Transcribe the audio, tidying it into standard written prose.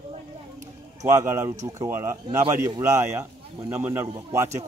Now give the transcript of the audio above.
Twagala lutuuke wala n'abali e Bulaaya mwenna mwenna lubakwateko.